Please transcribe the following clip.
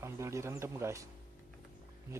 Sambil direndam guys. Ini.